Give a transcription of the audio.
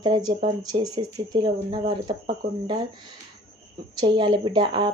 జపం చేసే స్థితిలో ఉన్నవారు తప్పకుండా చేయాలి బిడ్డ. ఆ.